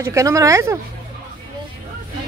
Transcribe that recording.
¿Qué número es eso?